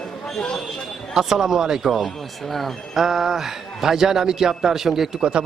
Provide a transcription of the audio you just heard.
আসসালামু আলাইকুম। ভাইজান, আমি কি আপনার সঙ্গে একটু কথা